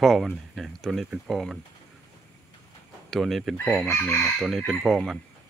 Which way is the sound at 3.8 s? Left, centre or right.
Left.